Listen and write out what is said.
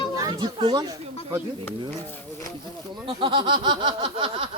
Git dolaş. Hadi. Bilmiyorum. Git dolaş.